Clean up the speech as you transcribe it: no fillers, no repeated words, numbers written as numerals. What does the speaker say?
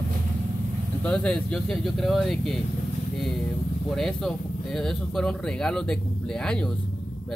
Entonces yo creo de que por eso esos fueron regalos de cumpleaños,